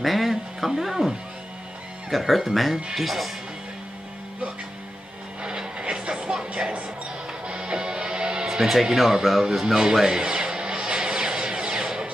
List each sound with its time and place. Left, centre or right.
0.0 s speech: centre
5.4 s vehicle: right
7.4 s music: right
8.5 s speech: centre
10.0 s a sound: right